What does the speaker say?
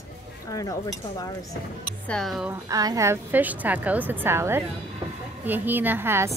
I don't know, over 12 hours. So I have fish tacos with salad. Yahina has